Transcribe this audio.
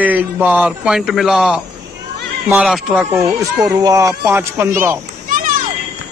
एक बार पॉइंट मिला महाराष्ट्र को, स्कोर हुआ 5-15।